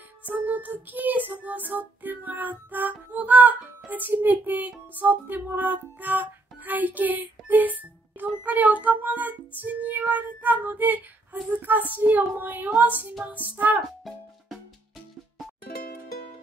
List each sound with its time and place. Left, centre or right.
0.3 s music: right